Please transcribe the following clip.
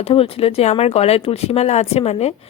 কথা বলছিল যে আমার গলায় তুলসী মালা আছে মানে।